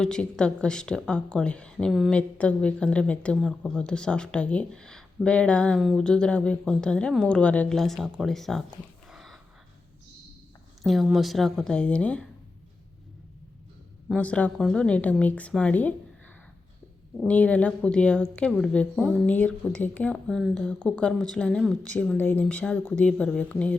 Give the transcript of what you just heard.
ರುಚಿಗೆ ತಕ್ಕಷ್ಟು ಹಾಕ್ಕೊಳ್ಳಿ. ನೀವು ಮೆತ್ತಗೆ ಬೇಕಂದರೆ ಮೆತ್ತಗೆ ಮಾಡ್ಕೊಬೋದು ಸಾಫ್ಟಾಗಿ. ಬೇಡ ನಮ್ಗೆ ಉದುದ್ರಾಗಬೇಕು ಅಂತಂದರೆ 3.5 ಗ್ಲಾಸ್ ಹಾಕ್ಕೊಳ್ಳಿ ಸಾಕು. ಇವಾಗ ಮೊಸರು ಹಾಕೋತಾ ಇದ್ದೀನಿ. ಮೊಸರು ಹಾಕ್ಕೊಂಡು ನೀಟಾಗಿ ಮಿಕ್ಸ್ ಮಾಡಿ ನೀರೆಲ್ಲ ಕುದಿಯೋಕ್ಕೆ ಬಿಡಬೇಕು. ನೀರು ಕುದಿಯೋಕ್ಕೆ ಒಂದು ಕುಕ್ಕರ್ ಮುಚ್ಚಳನೇ ಮುಚ್ಚಿ ಒಂದು 5 ನಿಮಿಷ ಅದು ಕುದಿ ಬರಬೇಕು ನೀರು.